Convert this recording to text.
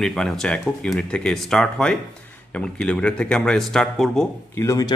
Unit মানে হচ্ছে একক, ইউনিট থেকে স্টার্ট হয়। যেমন কিলোমিটার থেকে আমরা স্টার্ট করব, কিলোমিটার।